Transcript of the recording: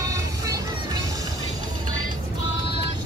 Rinse, rinse, rinse, let's wash.